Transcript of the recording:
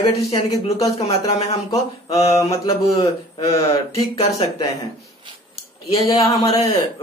Diabetes यानी कि glucose का मात्रा में हमको मतलब ठीक कर सकते हैं। ये गया हमारे।